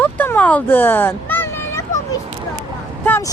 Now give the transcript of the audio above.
Top da mı aldın? Ben lollipop istiyorum. Tamam.